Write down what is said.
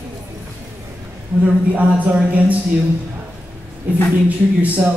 Whatever the odds are against you, if you're being true to yourself.